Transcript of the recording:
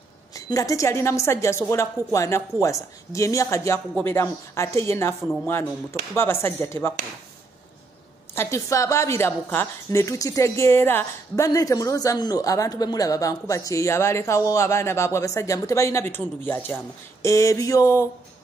Nga tekyalina musajja asobola kukwana kuwasa, gyemyaka gyakugoberamu, ate ye n'afuna omwana omuto, kuba abasajja tebakola. Kati ffe abaabirabuka ne tukitegeera. Banne, temulowooza nno abantu be mulaba bankuba kyeyo abalekawo abaana baabwe abasajja mbu tebalina bitundu byakyama ebyo.